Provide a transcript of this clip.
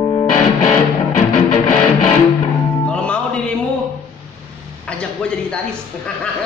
Kalau mau dirimu ajak gue jadi gitaris.